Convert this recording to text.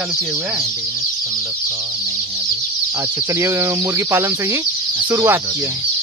चालू किए हुए हैं? बिजनेस हम लोग का नहीं है अभी। अच्छा चलिए, मुर्गी पालन से ही शुरुआत किए हैं।